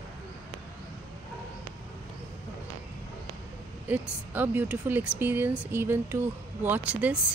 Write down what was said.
It's a beautiful experience even to watch this.